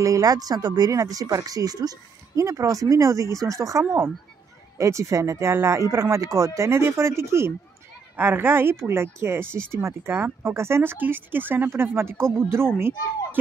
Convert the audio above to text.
Λαιλάτησαν τον πυρήνα της ύπαρξής τους, είναι πρόθυμοι να οδηγηθούν στο χαμό. Έτσι φαίνεται, αλλά η πραγματικότητα είναι διαφορετική. Αργά, ύπουλα και συστηματικά, ο καθένας κλείστηκε σε ένα πνευματικό μπουντρούμι.